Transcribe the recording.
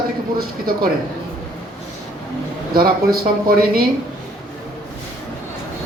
তাদেরকে পুরস্কৃত করেন, যারা পরিশ্রম করেনি।